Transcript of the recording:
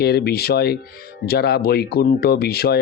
বিষয়, যারা বৈকুণ্ঠ বিষয়।